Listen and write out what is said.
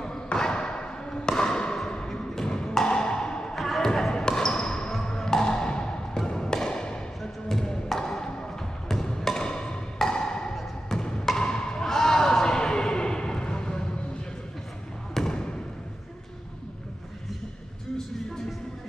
2-3。